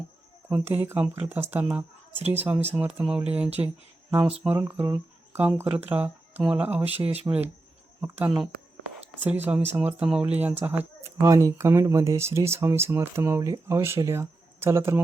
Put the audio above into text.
कोणतेही काम करत असताना श्री स्वामी समर्थ माऊली यांचे नामस्मरण करून काम करत राहा, तुम्हाला अवश्य यश मिळेल. भक्तांनो, श्री स्वामी समर्थ माऊली यांचा हा आणि कमेंटमध्ये श्री स्वामी समर्थ माऊली अवश्य लिहा. चला तर मग.